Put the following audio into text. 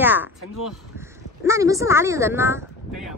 呀？成都。那你们是哪里人呢？德阳。